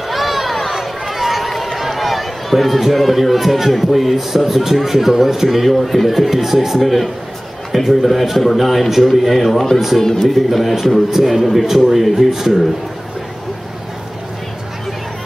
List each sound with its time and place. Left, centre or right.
0.1 s a sound: centre
1.8 s speech: centre
6.8 s speech: centre
9.3 s speech: centre
10.3 s speech: centre